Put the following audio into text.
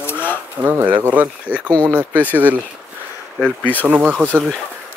Ah, no, no era corral. Es como una especie del el piso nomás, José Luis.